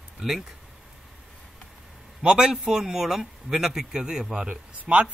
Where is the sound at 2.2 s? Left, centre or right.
Centre.